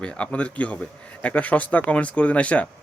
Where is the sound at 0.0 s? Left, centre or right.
Centre.